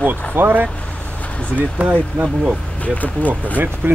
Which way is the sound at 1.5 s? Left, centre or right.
Right.